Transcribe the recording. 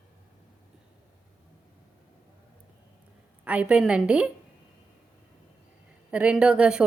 అయిపోయిందండి. రెండో.